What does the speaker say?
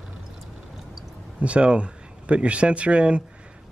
And so put your sensor in.